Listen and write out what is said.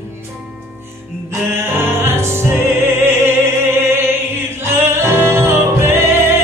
That saves a